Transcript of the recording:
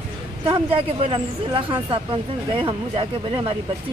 तो हम जाके बोले, हम जैसे खान साहब गए, हम जाके बोले हमारी बच्ची।